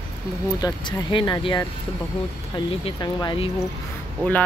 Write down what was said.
बहुत अच्छा है नारियल, बहुत फले हे संगवारी हो। ओला।